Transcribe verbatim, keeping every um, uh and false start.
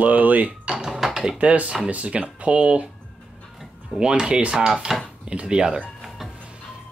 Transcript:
Slowly take this, and this is gonna pull one case half into the other.